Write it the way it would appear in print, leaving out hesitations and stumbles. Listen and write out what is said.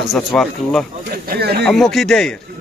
Xzar, تبارك الله. عمو كي داير؟